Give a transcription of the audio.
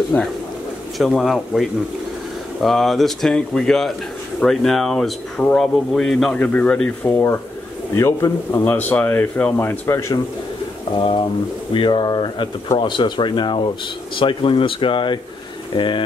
Sitting there, chilling out, waiting. This tank we got right now is probably not going to be ready for the open unless I fail my inspection. We are at the process right now of cycling this guy and